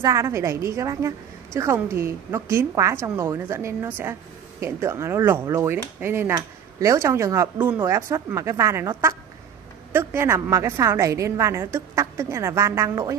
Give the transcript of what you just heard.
Ra nó phải đẩy đi các bác nhé, chứ không thì nó kín quá trong nồi, nó dẫn đến nó sẽ hiện tượng là nó lổ nồi đấy. Thế nên là nếu trong trường hợp đun nồi áp suất mà cái van này nó tắc, tức nghĩa là mà cái phao đẩy lên van này nó tức tắc, tức nghĩa là van đang lỗi.